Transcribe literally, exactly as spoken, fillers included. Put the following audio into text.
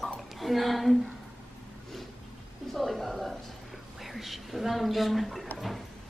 And then that's all I got left. Where is she? So then I'm done.